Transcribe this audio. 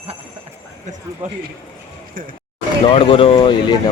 ನೋಡ್ಗುರು, ಇಲ್ಲಿ.